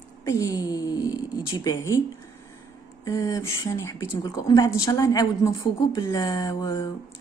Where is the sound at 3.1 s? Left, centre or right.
Centre.